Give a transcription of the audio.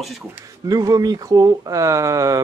Francisco. Nouveau micro.